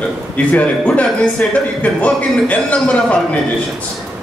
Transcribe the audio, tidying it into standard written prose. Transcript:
If you are a good administrator, you can work in n number of organizations.